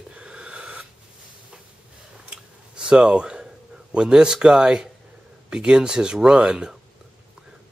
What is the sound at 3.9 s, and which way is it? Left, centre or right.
Speech, centre.